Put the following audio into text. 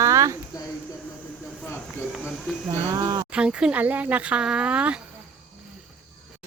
ใจจะมาเป็นเจ้าภาพจดบันทึก ว้าวทางขึ้นอันแรกนะคะ